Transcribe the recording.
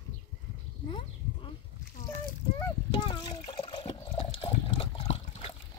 نه؟